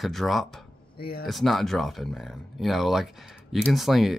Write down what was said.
A drop. Yeah. It's not dropping, man. You know, like you can sling it.